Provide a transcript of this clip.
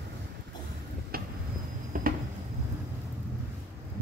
(no speech)